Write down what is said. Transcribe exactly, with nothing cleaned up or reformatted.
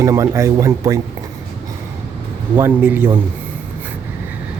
Naman ay one point one million.